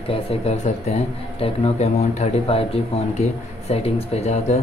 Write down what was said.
कैसे कर सकते हैं। Tecno Camon 30 5G phone की सेटिंग्स पे जाकर।